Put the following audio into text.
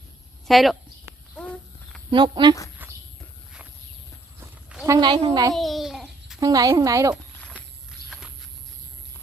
ใช่ลูก นกนะ ทางไหนทางไหน ทางไหนทางไหนลูก